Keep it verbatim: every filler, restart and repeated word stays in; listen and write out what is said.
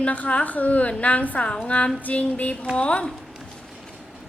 นะคะคือนางสาวงามจริงดีพร้อม